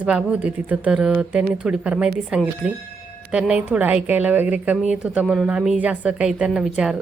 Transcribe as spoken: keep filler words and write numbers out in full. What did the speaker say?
बाबा होते तिथं, तर त्यांनी थोडीफार माहिती सांगितली. त्यांनाही थोडं ऐकायला वगैरे कमी येत होतं, म्हणून आम्ही जास्त काही त्यांना विचार.